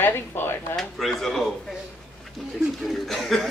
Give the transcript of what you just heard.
Ready for it, huh? Praise the Lord.